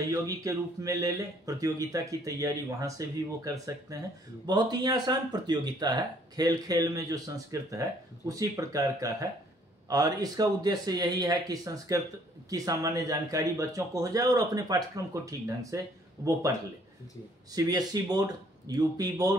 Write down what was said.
सहयोगी के रूप में ले ले, प्रतियोगिता की तैयारी वहां से भी वो कर सकते हैं। बहुत ही आसान प्रतियोगिता है, खेल खेल में जो संस्कृत है उसी प्रकार का है। और इसका उद्देश्य यही है कि संस्कृत की सामान्य जानकारी बच्चों को हो जाए और अपने पाठ्यक्रम को ठीक ढंग से वो पढ़ ले। CBSE board, UP board.